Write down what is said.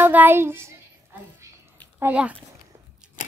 Guys.